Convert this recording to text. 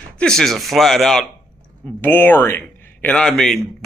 This is a flat out boring, and I mean